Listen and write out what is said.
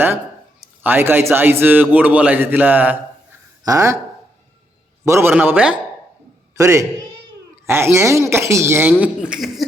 ऐकायचं आईचं, गोड बोलायचं तिला. हा, बरोबर ना बाब्या? हो रे. हा, येंग काय येंग.